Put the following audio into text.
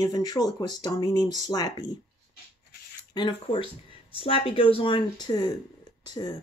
A ventriloquist dummy named Slappy. And of course, Slappy goes on to